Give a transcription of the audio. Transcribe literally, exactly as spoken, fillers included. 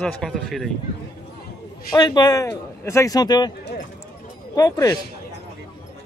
As quarta-feira aí. Oi, essa aqui são teus, é? Qual o preço?